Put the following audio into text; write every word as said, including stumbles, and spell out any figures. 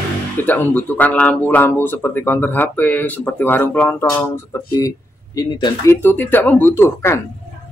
Tidak membutuhkan lampu-lampu seperti konter H P, seperti warung kelontong, seperti ini dan itu, tidak membutuhkan.